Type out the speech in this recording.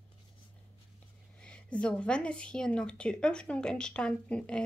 So, wenn es hier noch die Öffnung entstanden